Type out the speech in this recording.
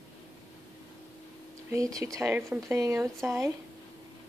Are you too tired from playing outside?